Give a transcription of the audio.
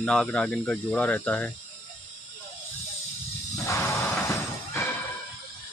नाग नागिन का जोड़ा रहता है।